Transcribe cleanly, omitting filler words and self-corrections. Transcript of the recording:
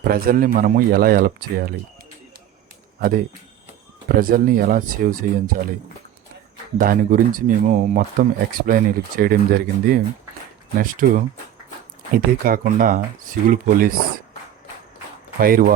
ప్రజల్ని మనము ఎలా హెల్ప్ చేయాలి, అదే ప్రజల్ని ఎలా సేవ్ చేయించాలి, దాని గురించి మేము మొత్తం ఎక్స్ప్లెయిన్ చేయడం జరిగింది. నెక్స్ట్ ఇదే కాకుండా civil police, fire.